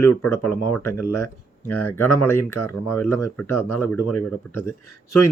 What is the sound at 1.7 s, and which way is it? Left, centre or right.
Speech, centre.